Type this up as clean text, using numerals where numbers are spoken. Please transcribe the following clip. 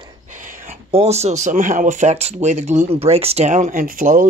Also somehow affects the way the gluten breaks down and flows.